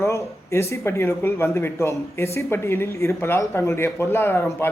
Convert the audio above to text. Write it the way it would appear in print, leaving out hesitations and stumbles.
SC பட்டியலுக்குள் வந்துவிட்டோம். SC பட்டியலில் இருப்பதால் தங்களுடைய பொருளாதாரம்.